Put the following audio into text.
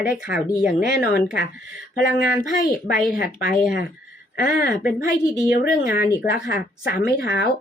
ได้ข่าวดีอย่างแน่นอนค่ะ พลังงานไพ่ใบถัดไปค่ะ เป็นไพ่ที่ดีเรื่องงานอีกแล้วค่ะสามไม้เท้า